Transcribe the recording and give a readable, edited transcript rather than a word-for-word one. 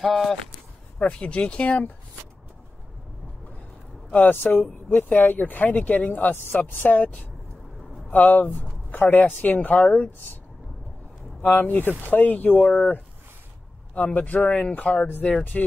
Refugee camp. So with that, you're kind of getting a subset of Cardassian cards. You could play your Bajoran cards there too.